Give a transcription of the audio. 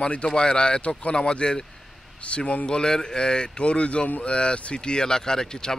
সম্মানিত ভাইয়েরা, এতক্ষণ আমাদের শ্রীমঙ্গলের ট্যুরিজম সিটি এলাকার একটি চা।